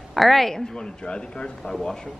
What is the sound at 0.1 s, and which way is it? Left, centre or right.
Speech, centre.